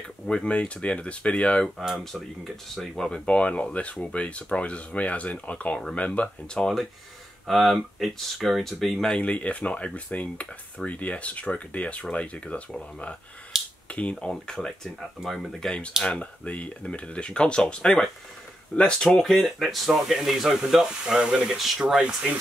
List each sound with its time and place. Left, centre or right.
0.3 s speech: centre
1.9 s speech: centre
3.3 s speech: left
6.6 s speech: centre
9.1 s speech: centre
13.5 s a sound: centre
13.8 s speech: left
14.3 s speech: centre
16.0 s speech: left
19.0 s speech: centre